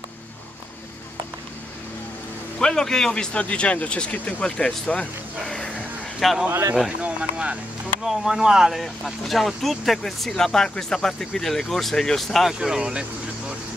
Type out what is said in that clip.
Quello che io vi sto dicendo c'è scritto in quel testo, eh? Chiaro? Il nuovo manuale. Un nuovo manuale, diciamo tutte questa parte qui delle corse, degli ostacoli. L'ho letto tre volte.